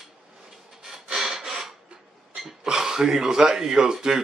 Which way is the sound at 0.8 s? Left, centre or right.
Centre.